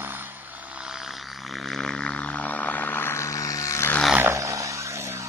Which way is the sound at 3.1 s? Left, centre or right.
Left.